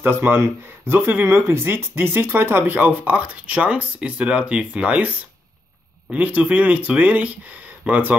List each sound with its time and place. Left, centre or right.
0.0 s speech: right